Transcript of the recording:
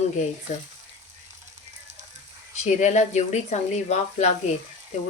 घ्यायचं. शिऱ्याला जेवढी चांगली वाफ लागेल तेवढं.